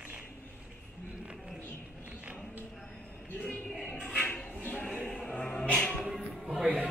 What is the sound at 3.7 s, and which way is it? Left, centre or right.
Music, centre.